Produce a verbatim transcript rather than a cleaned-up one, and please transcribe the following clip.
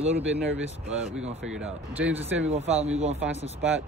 A little bit nervous, but we're gonna figure it out. James and Sammy gonna follow me. We're gonna find some spots.